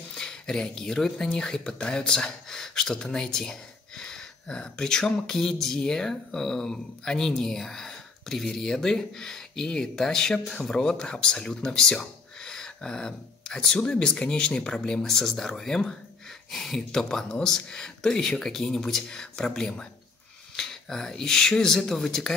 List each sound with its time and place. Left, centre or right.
0.1 s speech: centre